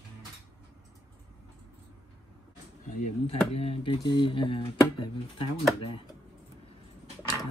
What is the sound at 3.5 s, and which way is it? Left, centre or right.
Speech, left.